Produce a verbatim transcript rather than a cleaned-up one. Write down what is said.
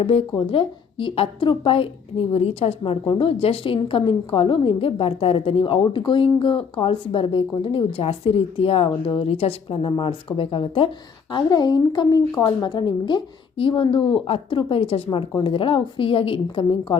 ಬರಬೇಕು ಅಂದರೆ ಈ ಹತ್ತು ರೂಪಾಯಿ ನೀವು ರೀಚಾರ್ಜ್ ಮಾಡಿಕೊಂಡು ಜಸ್ಟ್ ಇನ್ಕಮಿಂಗ್ ಕಾಲು ನಿಮಗೆ ಬರ್ತಾ ಇರುತ್ತೆ. ನೀವು ಔಟ್ಗೋಯಿಂಗ್ ಕಾಲ್ಸ್ ಬರಬೇಕು ಅಂದರೆ ನೀವು ಜಾಸ್ತಿ ರೀತಿಯ ಒಂದು ರೀಚಾರ್ಜ್ ಪ್ಲ್ಯಾನ್ನ ಮಾಡಿಸ್ಕೋಬೇಕಾಗುತ್ತೆ. ಆದರೆ ಇನ್ಕಮಿಂಗ್ ಕಾಲ್ ಮಾತ್ರ ನಿಮಗೆ ಈ ಒಂದು ಹತ್ತು ರೂಪಾಯಿ ರೀಚಾರ್ಜ್ ಮಾಡ್ಕೊಂಡಿದ್ದೀರಲ್ಲ, ಅವಾಗ ಫ್ರೀಯಾಗಿ ಇನ್ಕಮಿಂಗ್ ಕಾಲ್.